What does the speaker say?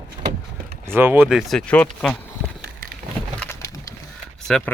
Заводиться чітко. Все.